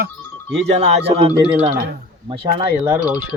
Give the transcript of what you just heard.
ಈ ಜನ ಆ ಜನ ಅಂತೇನಿಲ್ಲ ಅಣ್ಣ, ಮಶಾಣ ಎಲ್ಲರಿಗೂ ಅವಶ್ಯಕತೆ.